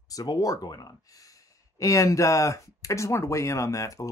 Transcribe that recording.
civil war going on. And I just wanted to weigh in on that a little.